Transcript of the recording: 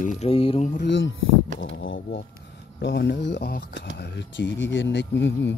រីរុងរឿងបវរដល់នៅអស់កាលជានិច្ច។